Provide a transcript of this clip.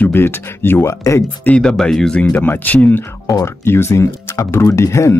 Incubate your eggs either by using the machine or using a broody hen.